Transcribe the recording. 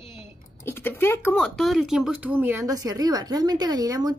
Y fíjate cómo todo el tiempo estuvo mirando hacia arriba. Realmente Galilea Montijo